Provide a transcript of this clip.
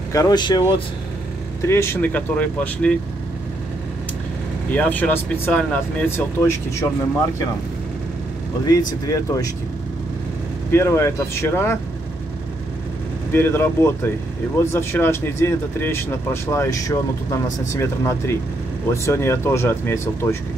Короче, вот трещины, которые пошли. Я вчера специально отметил точки черным маркером. Вот видите, две точки. Первая — это вчера, перед работой. И вот за вчерашний день эта трещина прошла еще, ну тут, наверное, сантиметра на 3. Вот сегодня я тоже отметил точкой.